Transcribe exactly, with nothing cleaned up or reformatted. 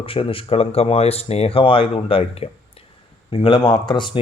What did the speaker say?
പക്ഷേ നിഷ്കളങ്കമായ സ്നേഹമായതുകൊണ്ടായിരിക്കാം. നിങ്ങളെ മാത്രം സ്നേഹ.